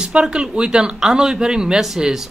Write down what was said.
Sparkle with an unwavering message.